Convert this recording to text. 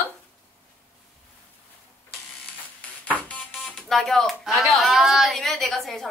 나경. 나경. 선배님의 내가 제일 잘.